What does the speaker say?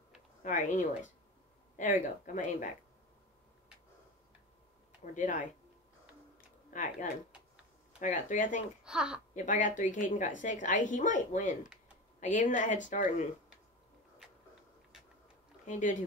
Alright, anyways. There we go. Got my aim back. Or did I? Alright, got him. I got 3, I think. Yep, I got 3. Caden got 6. He might win. I gave him that head start and he ain't doing too